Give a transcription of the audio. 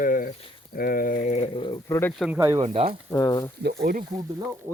Production ஹைவண்டா இந்த ஒரு கூட்டுல.